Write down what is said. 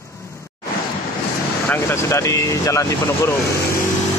Sekarang kita sudah di Jalan Diponegoro.